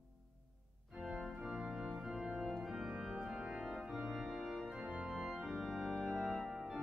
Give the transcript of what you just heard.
(no speech)